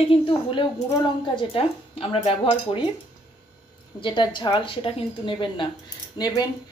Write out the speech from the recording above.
কিন্তু ভুলেও গুঁড়ো লঙ্কা যেটা আমরা ব্যবহার করি, যেটা ঝাল, সেটা কিন্তু নেবেন না, নেবেন।